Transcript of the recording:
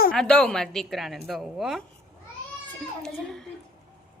હા, દઉં મારા દીકરાને દઉં હો.